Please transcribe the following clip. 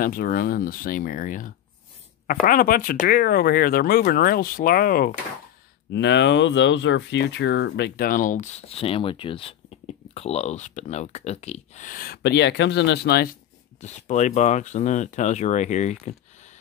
Times they're running in the same area. I found a bunch of deer over here. They're moving real slow. No, those are future McDonald's sandwiches. Close, but no cookie. But yeah, it comes in this nice display box, and then it tells you right here you can.